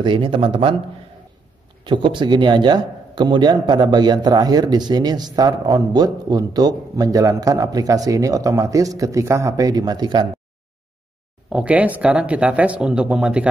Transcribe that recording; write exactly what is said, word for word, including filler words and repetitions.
Ini teman-teman. Cukup segini aja. Kemudian pada bagian terakhir di sini start on boot untuk menjalankan aplikasi ini otomatis ketika H P dimatikan. Oke, sekarang kita tes untuk mematikan.